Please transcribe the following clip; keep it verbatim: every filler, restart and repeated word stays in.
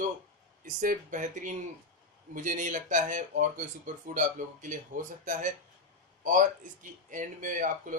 तो इससे बेहतरीन मुझे नहीं लगता है और कोई सुपर फूड आप लोगों के लिए हो सकता है। और इसकी एंड में आपको।